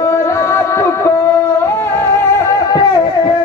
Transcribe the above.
आपको।